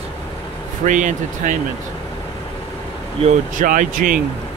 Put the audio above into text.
Free entertainment. Your Jiajing.